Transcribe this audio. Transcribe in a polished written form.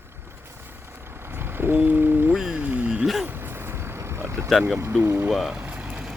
โอ้ย อาจารย์กับดูว่า